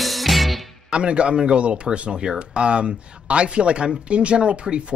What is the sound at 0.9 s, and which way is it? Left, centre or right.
Speech, right.